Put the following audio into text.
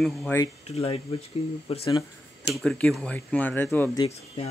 White light बच गई ऊपर से ना, तब करके वाइट मार रहा है। तो आप देख सकते हैं।